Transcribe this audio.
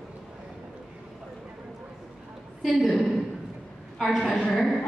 Sindhu, our treasurer.